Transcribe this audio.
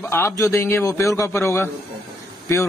आप जो देंगे वो प्योर कॉपर होगा, प्योर।